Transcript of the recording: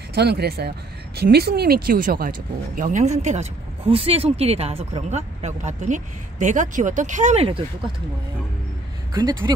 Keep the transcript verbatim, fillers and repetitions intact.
저는 그랬어요. 김미숙님이 키우셔가지고 영양 상태가 좋고 고수의 손길이 닿아서 그런가? 라고 봤더니 내가 키웠던 캐러멜레도 똑같은 거예요. 음. 그런데 둘이